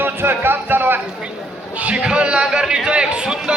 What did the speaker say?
काम चालू आहे. शिखर नांगरणीचं एक सुंदर.